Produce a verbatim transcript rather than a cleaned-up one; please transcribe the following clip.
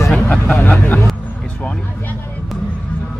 E suoni?